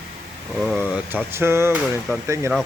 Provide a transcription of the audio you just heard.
좌측은 일단 땡겨놔.